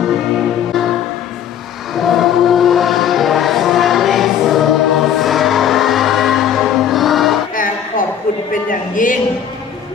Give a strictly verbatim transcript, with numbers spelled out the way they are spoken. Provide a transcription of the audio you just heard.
การขอบคุณเป็นอย่างยิ่ง